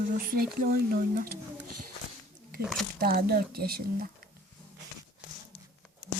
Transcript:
O sürekli oyun oynar. Küçük, daha 4 yaşında.